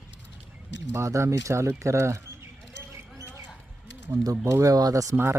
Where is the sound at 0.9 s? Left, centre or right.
Right.